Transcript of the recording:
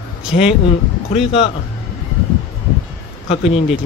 巻雲、これが確認でき